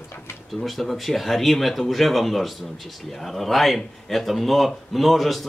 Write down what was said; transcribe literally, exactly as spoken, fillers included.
Потому что вообще гарим — это уже во множественном числе, а рараим — это множество.